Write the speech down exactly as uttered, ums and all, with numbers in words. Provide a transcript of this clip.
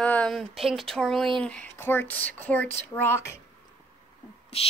Um, pink tourmaline, quartz, quartz, rock.